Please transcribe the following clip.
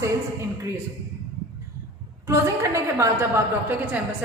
Sales increase हो। Closing करने के बाद जब आप डॉक्टर के चैम्बर से